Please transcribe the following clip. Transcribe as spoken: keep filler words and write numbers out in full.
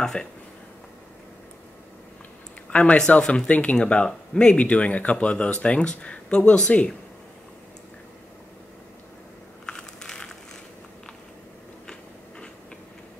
It. I myself am thinking about maybe doing a couple of those things, but we'll see.